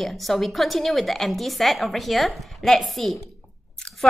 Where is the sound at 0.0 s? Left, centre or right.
Centre.